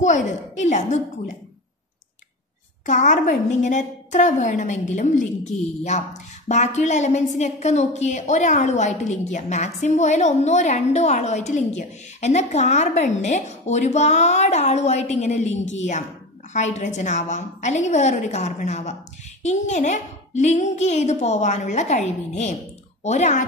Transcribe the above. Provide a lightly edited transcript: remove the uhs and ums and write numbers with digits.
ഇത് ഇല്ല, നിൽക്കൂല. കാർബണിന് ഇങ്ങനെ എത്ര വേണമെങ്കിലും ലിങ്ക് ചെയ്യാം. ബാക്കിയുള്ള എലമെന്റ്സിനെയൊക്കെ നോക്കിയേ ഒരാളുമായിട്ട് ലിങ്ക് ചെയ്യാം. മാക്സിമം പോയാൽ ഒന്നോ രണ്ടോ ആളുമായിട്ട് ലിങ്ക് ചെയ്യാം. എന്നാൽ കാർബണിന് ഒരുപാട് ആളുമായിട്ട് ഇങ്ങനെ ലിങ്ക് ചെയ്യാം. ഹൈഡ്രജൻ ആവാം, അല്ലെങ്കിൽ വേറൊരു കാർബൺ ആവാം. ഇങ്ങനെ ലിങ്ക് ചെയ്ത് പോവാനുള്ള കഴിവിനെ.